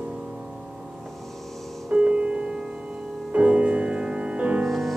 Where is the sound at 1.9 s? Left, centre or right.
Right.